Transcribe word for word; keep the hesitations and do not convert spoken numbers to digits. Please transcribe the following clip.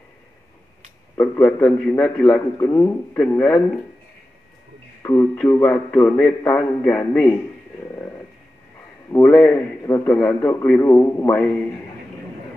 Perbuatan zina dilakukan dengan bojo wadone tanggane. Mulai rada ngantuk, keliru omahe.